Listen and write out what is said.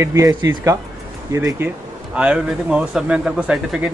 भी है इस चीज़ का। ये देखिए, आयुर्वेदिक महोत्सव में अंकल को सर्टिफिकेट।